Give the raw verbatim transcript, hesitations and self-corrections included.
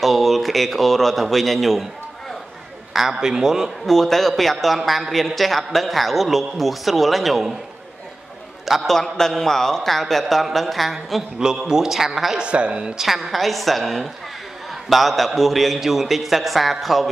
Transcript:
អូលក្អេក្អូរត់ទៅវិញញោម។ អាពីមុនបួសទៅ ពីអត់ទាន់បានរៀនចេះ អត់ដឹងថាអូលោកបួសស្រួលហ៎ញោម អត់ទាន់ដឹងមក កាលពីអត់ទាន់ដឹងថាលោកបួសឆាន់ហើយសឹង ឆាន់ហើយសឹង ដល់តែបួសរៀងយូរបន្តិច សិក្សាធម៌។